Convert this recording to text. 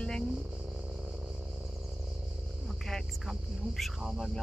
Okay, jetzt kommt ein Hubschrauber, glaube